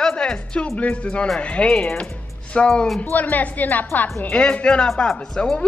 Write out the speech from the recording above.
Elza has two blisters on her hand, so watermelon's still not popping. It's still not popping. So what we